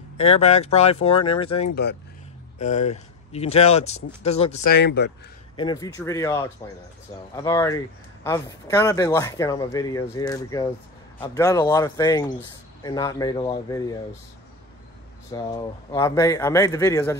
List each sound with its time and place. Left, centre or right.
0.2 s speech: left
4.6 s speech: left
5.6 s speech: centre
15.3 s speech: centre